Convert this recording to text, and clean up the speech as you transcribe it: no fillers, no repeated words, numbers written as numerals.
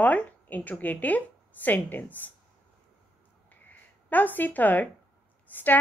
Called interrogative sentence. Now see third, stand.